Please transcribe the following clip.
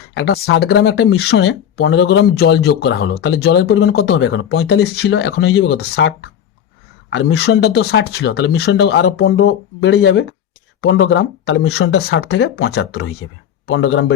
একটা 60 গ্রাম একটা মিশ্রণে 15 গ্রাম জল যোগ করা হলো, তাহলে জলের পরিমাণ কত হবে? এখন 45 ছিল, এখন হয়ে যাবে কত? 60। আর মিশ্রণটা তো 60 ছিল, তাহলে মিশ্রণটা আরও 15 বেড়ে যাবে, 15 গ্রাম, তাহলে মিশ্রণটা 60 থেকে 75 হয়ে যাবে, 15 গ্রাম।